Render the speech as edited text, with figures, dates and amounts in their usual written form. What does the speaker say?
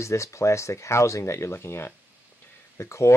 This plastic housing that you're looking at. The core.